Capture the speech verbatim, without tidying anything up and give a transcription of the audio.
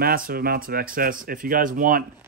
Massive amounts of excess. If you guys want